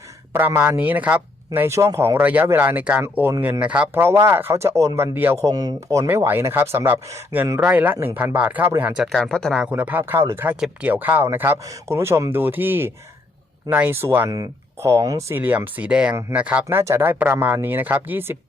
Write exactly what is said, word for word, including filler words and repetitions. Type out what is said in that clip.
ประมาณนี้นะครับในช่วงของระยะเวลาในการโอนเงินนะครับ เพราะว่าเขาจะโอนวันเดียวคงโอนไม่ไหวนะครับสำหรับเงินไร่ละ หนึ่งพัน บาทค่าบริหารจัดการพัฒนาคุณภาพข้าวหรือค่าเก็บเกี่ยวข้าวนะครับ คุณผู้ชมดูที่ ในส่วนของสี่เหลี่ยมสีแดงนะครับ น่าจะได้ประมาณนี้นะครับ